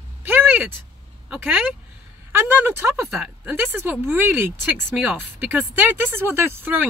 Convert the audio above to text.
Period. Okay? And then on top of that, and this is what really ticks me off, because this is what they're throwing.